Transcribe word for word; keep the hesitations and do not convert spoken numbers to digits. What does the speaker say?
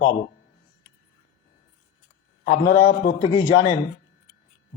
পাব। আপনারা প্রত্যেকেই জানেন।